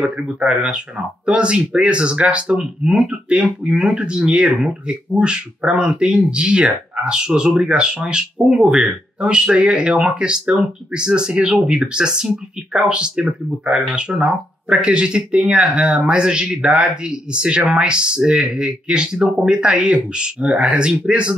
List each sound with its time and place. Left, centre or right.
0.1 s speech: right
2.5 s speech: centre
5.9 s speech: centre
6.1 s speech: right